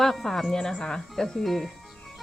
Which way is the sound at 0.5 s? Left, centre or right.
Centre.